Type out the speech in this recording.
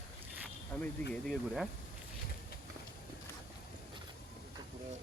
আমি এদিকে এদিকে ঘুরে, হ্যাঁ।